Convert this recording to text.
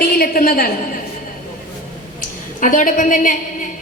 എത്തുന്നതാണ്. അതോടൊപ്പം തന്നെ.